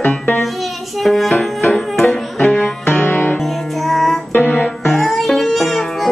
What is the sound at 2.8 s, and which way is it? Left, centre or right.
Music, left.